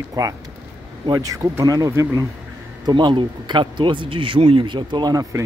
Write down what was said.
4. Ué, desculpa, não é novembro não. Tô maluco. 14 de junho, já tô lá na frente.